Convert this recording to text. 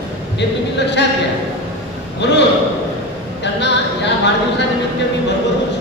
हे तुम्ही लक्षात घ्या. म्हणून त्यांना या वाढदिवसानिमित्त मी भरभरून.